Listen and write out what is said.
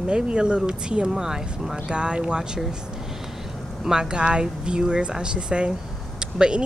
Maybe a little TMI for my guy watchers, my guy viewers, I should say. But